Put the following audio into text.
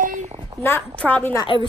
Probably not every.